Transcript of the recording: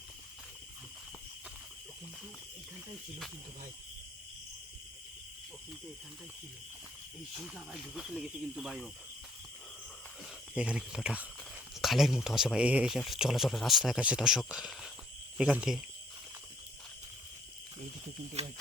ও কিন্তু এখানটাই ছিল কিন্তু ভাই, ও কিন্তু এখানটাই ছিল। এই সোজা ভাই ঢুকে চলে গেছে কিন্তু ভাই ও। এখানে কিন্তু একটা খালের মতো আছে ভাই, এই একটা চলাচলের রাস্তা দেখা যাচ্ছে দর্শক এখান দিয়ে। এইদিকে কিন্তু ভাই।